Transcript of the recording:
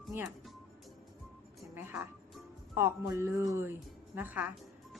เนี่ย เห็นไหมคะ ออกหมดเลยนะคะ